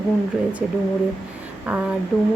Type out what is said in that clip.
গুণ রয়েছে ডুমুরের। আর ডুমুর।